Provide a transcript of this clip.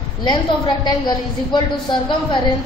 Length of rectangle is equal to circumference.